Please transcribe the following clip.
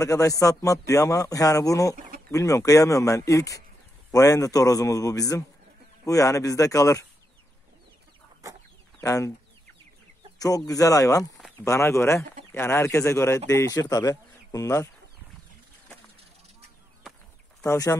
Arkadaş satmat diyor ama yani bunu bilmiyorum, kıyamıyorum ben. İlk Wyandotte horozumuz bu bizim. Bu yani bizde kalır. Yani çok güzel hayvan bana göre. Yani herkese göre değişir tabi bunlar. Tavşan.